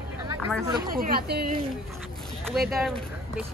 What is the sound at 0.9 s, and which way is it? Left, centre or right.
Speech, right.